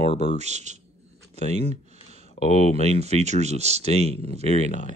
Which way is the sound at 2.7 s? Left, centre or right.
Right.